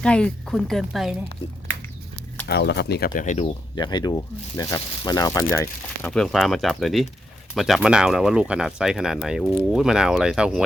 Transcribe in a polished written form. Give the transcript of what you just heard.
ใกล้คุณเกินไปเนี่ย เอาละครับนี่ครับอยากให้ดูอยากให้ดูนะครับมะนาวพันธุ์ใหญ่เอาเฟื่องฟ้ามาจับหน่อยดิมาจับมะนาวนะว่าลูกขนาดไซส์ขนาดไหนโอ้ยมะนาวอะไรเท่าหัว